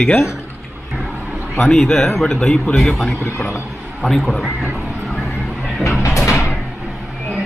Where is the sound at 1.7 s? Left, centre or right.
Centre.